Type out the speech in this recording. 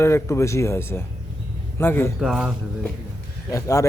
একটু বেশি হয়েছে নাকি? আর।